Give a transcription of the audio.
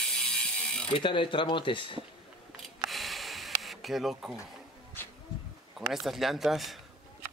¿Qué tal el Tramontes? Qué loco. Con estas llantas.